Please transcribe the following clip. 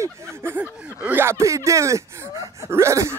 We got P. Diddy ready.